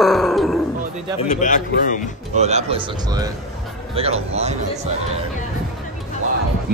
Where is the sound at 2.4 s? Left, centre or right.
Right.